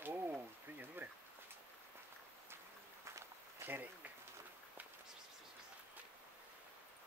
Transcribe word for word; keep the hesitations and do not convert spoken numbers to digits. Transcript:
Оу, tu je dobre. Kerek.